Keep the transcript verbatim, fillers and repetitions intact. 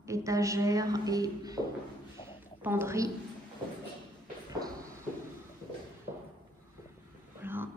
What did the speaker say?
Étagère et penderie. Voilà.